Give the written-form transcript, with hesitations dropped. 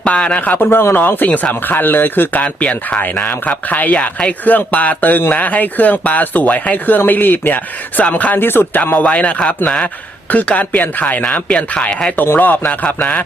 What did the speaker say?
ปลานะครับเพื่อนๆน้องๆสิ่งสำคัญเลยคือการเปลี่ยนถ่ายน้ำครับใครอยากให้เครื่องปลาตึงนะ ให้เครื่องปลาสวยให้เครื่องไม่รีบเนี่ยสำคัญที่สุดจำเอาไว้นะครับนะ คือการเปลี่ยนถ่ายน้ำเปลี่ยนถ่ายให้ตรงรอบนะครับนะ